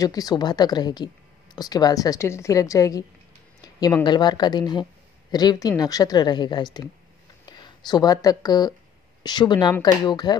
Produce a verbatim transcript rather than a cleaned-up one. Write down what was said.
जो कि सुबह तक रहेगी। उसके बाद षष्ठी तिथि लग जाएगी। ये मंगलवार का दिन है। रेवती नक्षत्र रहेगा इस दिन। सुबह तक शुभ नाम का योग है।